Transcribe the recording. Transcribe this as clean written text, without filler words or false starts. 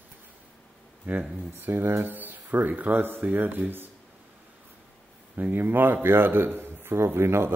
Yeah, you can see there, it's pretty close to the edges. I mean, you might be able to, probably not.